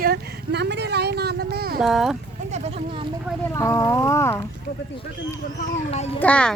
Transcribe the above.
น้ำไม่ได้ไลฟ์นานนะแม่ เหรอ ตั้งแต่ไปทำงานไม่ค่อยได้ไลฟ์ อ๋อ ปกติก็จะมีคนเข้าห้องไลฟ์เยอะ จ้า